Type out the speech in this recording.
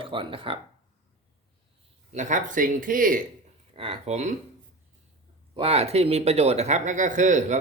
ก่อนนะครับ สิ่งที่ ผม ว่าที่มีประโยชน์นะครับนั่นก็คือเรา